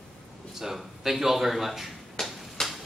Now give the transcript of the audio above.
So thank you all very much.